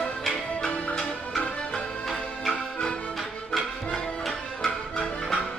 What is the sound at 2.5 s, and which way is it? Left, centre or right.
Music, centre.